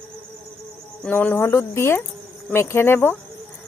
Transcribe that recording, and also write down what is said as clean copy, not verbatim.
নুন হলুদ দিয়ে মেখে নেব।